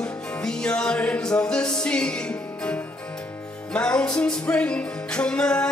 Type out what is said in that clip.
The arms of the sea. Mountain spring, come.